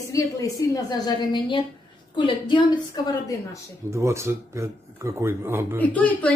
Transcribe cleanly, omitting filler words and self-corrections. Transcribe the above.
Светлые, сильно зажарены нет. Коля, диаметр сковороды наши. 25 какой? И то, и то.